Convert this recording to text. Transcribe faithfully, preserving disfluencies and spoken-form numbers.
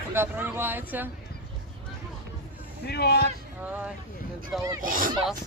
Поки проривається. Вперед! Ай, не вдало трохи пас.